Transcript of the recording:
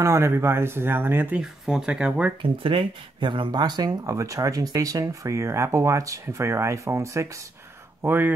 On everybody, this is Alan Anthony from Phone Tech at Work, and today we have an unboxing of a charging station for your Apple Watch and for your iPhone 6 or your